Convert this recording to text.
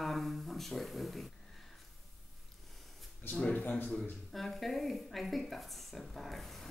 I'm sure it will be. That's great. Thanks, Louisa. Okay, I think that's about.